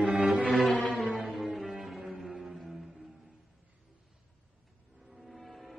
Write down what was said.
(no speech)